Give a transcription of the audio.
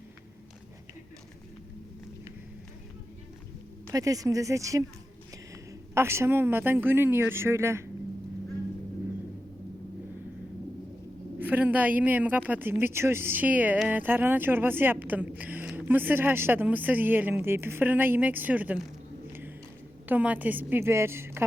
Patatesimi de seçeyim. Akşam olmadan gün iniyor şöyle. Fırında yemeğimi kapatayım. Bir tarhana çorbası yaptım. Mısır haşladım, mısır yiyelim diye. Bir fırına yemek sürdüm. Domates, biber,